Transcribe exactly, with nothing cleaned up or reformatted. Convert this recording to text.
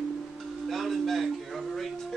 Down and back here. I'll be right there.